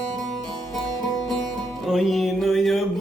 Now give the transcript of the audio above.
Aynaya.